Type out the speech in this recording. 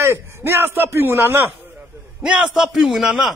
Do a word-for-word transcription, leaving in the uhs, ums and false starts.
Ni a stop you nana. Ni a stop you nana.